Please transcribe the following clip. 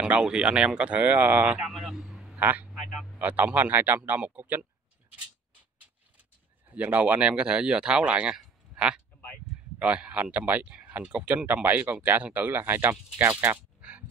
Đầu thì anh em có thể hả? 200. Rồi, tổng hoành 200, đo một cốt chính. Dần đầu anh em có thể giờ tháo lại nha. Hả? Rồi hành 170, hành cốt chính 170, còn cả thân tử là 200, cao cao.